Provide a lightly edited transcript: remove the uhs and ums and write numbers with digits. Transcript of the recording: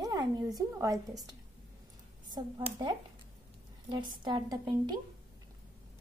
I am using oil pastel. So for that, let's start the painting.